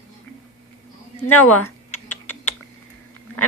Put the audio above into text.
Noah.